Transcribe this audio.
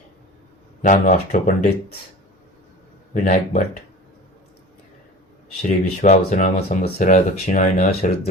ನಾನು ಆಸ್ಟ್ರೋ ಪಂಡಿತ್ ವಿನಾಯಕ್ ಭಟ್. ಶ್ರೀ ವಿಶ್ವಾವಸುನಾಮ ಸಂವತ್ಸರ, ದಕ್ಷಿಣಾಯನ, ಶರದ್.